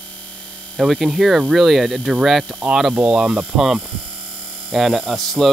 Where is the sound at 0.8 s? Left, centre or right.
Centre.